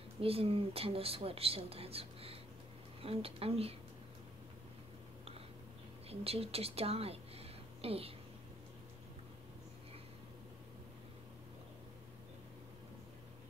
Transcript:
I'm using Nintendo Switch, so that's I'm to just die. Eh.